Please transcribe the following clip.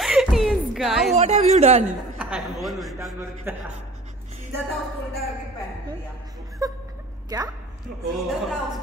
These guys. What have you done? I worn उल्टा kurta. सीधा था, उसको उल्टा करके पहन लिया। क्या? सीधा था।